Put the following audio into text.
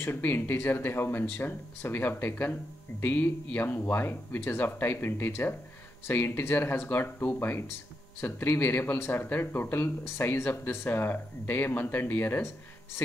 Should be integer they have mentioned. So we have taken DMY, which is of type integer. So integer has got 2 bytes. So 3 variables are there. Total size of this day, month and year is